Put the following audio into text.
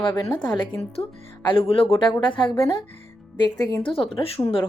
নামাবেন না, তাহলে কিন্তু আলুগুলো গোটা গোটা থাকবে না, দেখতে কিন্তু ততটা সুন্দর।